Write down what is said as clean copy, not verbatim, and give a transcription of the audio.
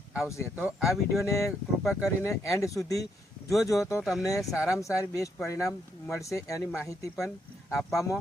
આવશે. તો આ વિડીયોને કૃપા કરીને એન્ડ સુધી જોજો, તો તમને સારામાં સારી બેસ્ટ પરિણામ મળશે એની માહિતી પણ આપવામાં.